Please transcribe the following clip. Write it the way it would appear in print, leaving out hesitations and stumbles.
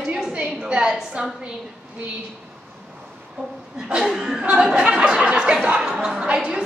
Do think that something we, I should have just kept talking. I do.